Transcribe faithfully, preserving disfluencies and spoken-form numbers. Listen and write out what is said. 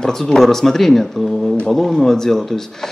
Процедура рассмотрения уголовного дела, то есть.